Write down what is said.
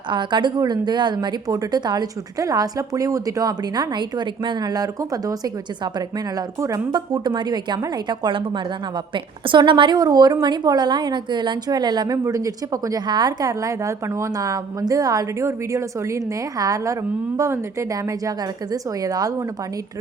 கடுகு உளுந்து அது மாதிரி போட்டுட்டு தாளிச்சு விட்டுட்டு லாஸ்ட்டில் புளி ஊற்றிட்டோம் அப்படின்னா நைட் வரைக்குமே அது நல்லாயிருக்கும். இப்போ தோசைக்கு வச்சு சாப்பிட்றதுக்குமே நல்லாயிருக்கும். ரொம்ப கூட்டு மாதிரி வைக்காமல் லைட்டாக குழம்பு மாதிரி தான் நான் வைப்பேன். சொன்ன மாதிரி ஒரு 1 மணி போலலாம் எனக்கு லஞ்ச் வேலை எல்லாமே முடிஞ்சிருச்சு. இப்போ கொஞ்சம் ஹேர் கேர்லாம் ஏதாவது பண்ணுவோம். நான் வந்து ஆல்ரெடி ஒரு வீடியோவில் சொல்லியிருந்தேன், ஹேர்லாம் ரொம்ப வந்துட்டு டேமேஜாக கிடக்குது. ஸோ ஏதாவது ஒன்று பண்ணிட்டு.